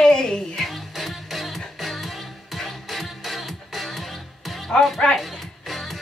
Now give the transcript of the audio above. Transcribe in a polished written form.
Hey. All right.